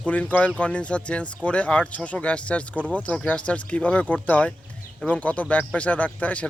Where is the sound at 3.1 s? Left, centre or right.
Left.